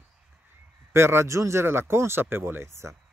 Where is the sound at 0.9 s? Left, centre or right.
Right.